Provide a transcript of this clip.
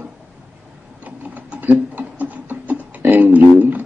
Thích an dưỡng.